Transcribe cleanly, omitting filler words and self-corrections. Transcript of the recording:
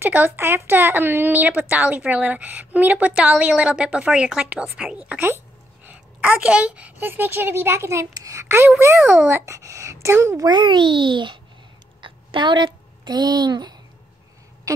To go. I have to meet up with Dolly for a little. Meet up with Dolly a little bit before your collectibles party, okay? Okay. Just make sure to be back in time. I will. Don't worry about a thing.